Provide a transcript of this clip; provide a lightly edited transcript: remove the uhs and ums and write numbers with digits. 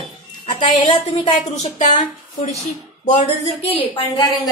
आता याला तुम्ही काय करू शकता, थोडीशी बॉर्डर जर केली पांढऱ्या रंगाची.